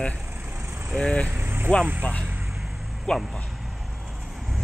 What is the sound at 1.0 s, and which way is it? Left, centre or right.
Speech, left.